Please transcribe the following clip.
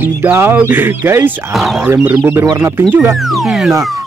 Wadidaw, guys, ada ayam rainbow berwarna pink juga. Nah,